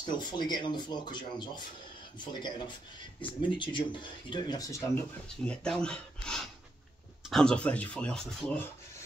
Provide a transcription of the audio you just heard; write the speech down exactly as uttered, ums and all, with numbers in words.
Still fully getting on the floor because your hands off and fully getting off is the minute you jump. You don't even have to stand up, so you can get down, hands off there, you're fully off the floor.